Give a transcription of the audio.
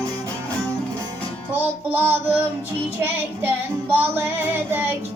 Topladım çiçekten bal edek.